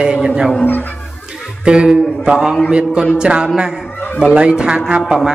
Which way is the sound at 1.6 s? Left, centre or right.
Centre.